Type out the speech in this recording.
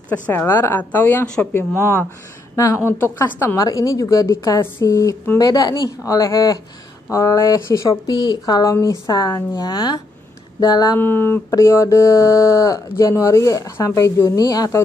Seller atau yang Shopee Mall. Nah, untuk customer ini juga dikasih pembeda nih oleh si Shopee. Kalau misalnya dalam periode Januari sampai Juni atau